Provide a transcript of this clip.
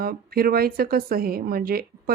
फिरवायचं कसं हे म्हणजे.